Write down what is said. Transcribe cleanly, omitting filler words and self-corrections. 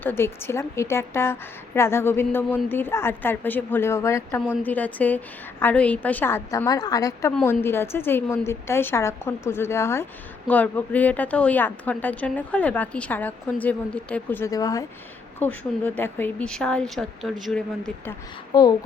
তো দেখছিলাম এটা একটা রাধা গোবিন্দ মন্দির, আর তার পাশে ভোলে বাবার একটা মন্দির আছে। আরও এই পাশে আদ্যামার আর একটা মন্দির আছে, যেই মন্দিরটায় সারাক্ষণ পুজো দেওয়া হয়। গর্ভগৃহটা তো ওই আধ ঘন্টার জন্য খোলে, বাকি সারাক্ষণ যে মন্দিরটায় পুজো দেওয়া হয়। খুব সুন্দর দেখো এই বিশাল চত্বর জুড়ে মন্দিরটা। ও।